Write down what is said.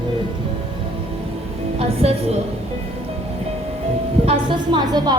असंच व असंच माझं.